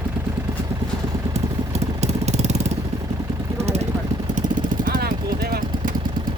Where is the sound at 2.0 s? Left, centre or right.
Right.